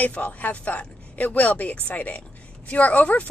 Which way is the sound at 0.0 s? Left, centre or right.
Left.